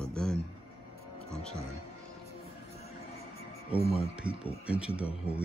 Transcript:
Then, I'm sorry. O my people, enter the holy.